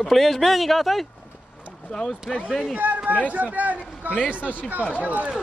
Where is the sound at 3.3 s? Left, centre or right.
Right.